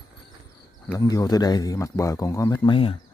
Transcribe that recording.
Lấn vô tới đây thì mặt bờ còn có mét mấy à.